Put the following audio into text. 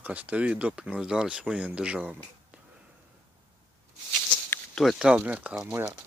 Kad ste vi doprinos dali svojim državama. To je ta neka moja.